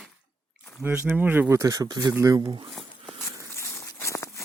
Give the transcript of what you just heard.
Але ж не може бути, щоб відлив був.